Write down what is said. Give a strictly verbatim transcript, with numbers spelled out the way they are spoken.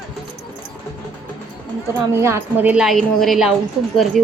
नंतर आम्ही आतमध्ये लाईन वगैरे लावून खूप गर्दी.